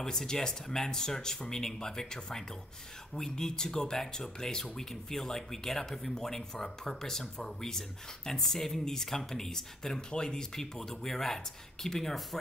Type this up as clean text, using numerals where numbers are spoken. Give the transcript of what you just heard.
I would suggest A Man's Search for Meaning by Viktor Frankl. We need to go back to a place where we can feel like we get up every morning for a purpose and for a reason, and saving these companies that employ these people that we're at, keeping our